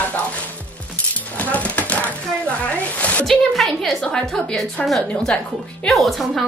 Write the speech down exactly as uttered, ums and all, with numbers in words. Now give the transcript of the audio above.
到，把它打开来。我今天拍影片的时候还特别穿了牛仔裤，因为我常常。